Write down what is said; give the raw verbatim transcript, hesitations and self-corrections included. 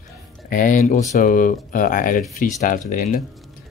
And also uh, I added freestyle to the render.